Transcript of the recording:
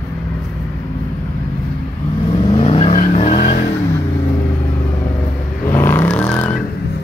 (no speech)